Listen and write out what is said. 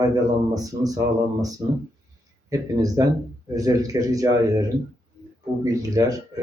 Faydalanmasını, sağlanmasını hepinizden özellikle rica ederim. Bu bilgiler.